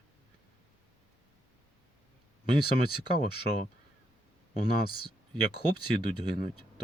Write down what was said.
Мені саме цікаво, що у нас як хлопці йдуть гинуть, то